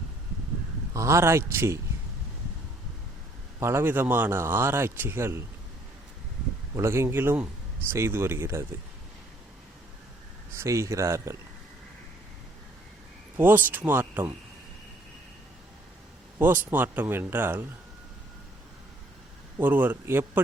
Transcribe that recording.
ஆராய்ச்சி, பலவிதமான ஆராய்ச்சிகள் உலகெங்கிலும் செய்து வருகிறது, செய்கிறார்கள். போஸ்ட்மார்ட்டம் என்றால் ஒருவர் எப்படி